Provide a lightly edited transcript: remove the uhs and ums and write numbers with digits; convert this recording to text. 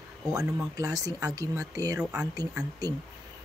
O anumang klaseng agimatero, anting-anting.